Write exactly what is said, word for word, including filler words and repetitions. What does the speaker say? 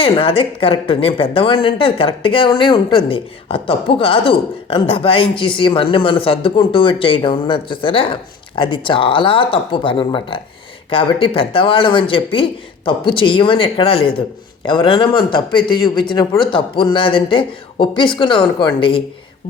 నాదే కరెక్ట్, నేను పెద్దవాడిని అంటే అది కరెక్ట్గానే ఉంటుంది, అది తప్పు కాదు అని దబాయించేసి మనని మనం సర్దుకుంటూ చేయడం ఉన్నది చూసారా, అది చాలా తప్పు పని అనమాట. కాబట్టి పెద్దవాళ్ళమని చెప్పి తప్పు చెయ్యమని ఎక్కడా లేదు. ఎవరైనా మనం తప్పు ఎత్తి చూపించినప్పుడు తప్పు ఉన్నదంటే ఒప్పేసుకున్నాం అనుకోండి.